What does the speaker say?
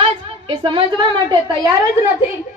એ સમજવા માટે તૈયાર જ નથી.